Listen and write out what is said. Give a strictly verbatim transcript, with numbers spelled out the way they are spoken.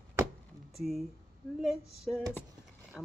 Delicious.